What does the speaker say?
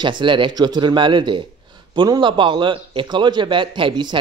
Kəsilərək götürülməlidir. Bununla bağlı Ekologiya və Təbii